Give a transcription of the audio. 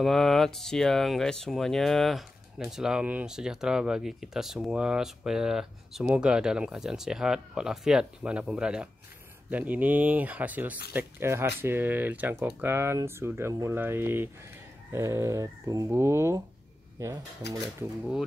Selamat siang guys semuanya, dan salam sejahtera bagi kita semua, supaya semoga dalam keadaan sehat walafiat dimanapun berada. Dan ini hasil stek, hasil cangkokan sudah mulai tumbuh ya, sudah mulai tumbuh.